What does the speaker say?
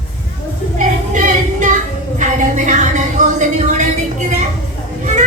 என்ன என்ன கடுமையான யோசனையோட நிக்கிற?